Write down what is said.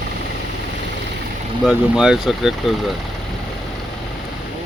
બાજુમાં આયસર ટ્રેક્ટર છે.